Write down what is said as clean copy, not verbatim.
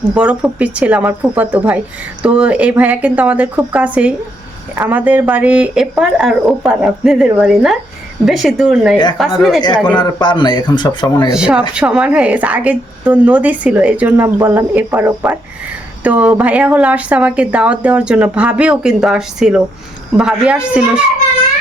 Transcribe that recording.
বড় ফুপ্পির ছেলে, আমার ফুফাতো ভাই। তো এই ভাইয়া কিন্তু আমাদের খুব কাছেই, আমাদের বাড়ি এপার আর ওপার, আপনাদের বাড়ি না বেশি দূর নাই, 5 মিনিট লাগে। এখন আর পার নাই, এখন সব সমান হয়ে গেছে। সব সমান হয়ে গেছে। আগে তো নদী ছিল, এই জন্য বললাম এপার ওপার। তো ভাইয়া হলো আসছে আমাকে দাওয়াত দেওয়ার জন্য, ভাবিও কিন্তু আসছিল, ভাবি আসছিল।